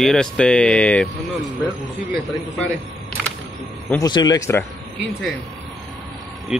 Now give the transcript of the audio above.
Un fusible extra. 15. You